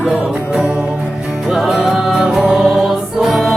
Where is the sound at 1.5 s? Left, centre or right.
Centre.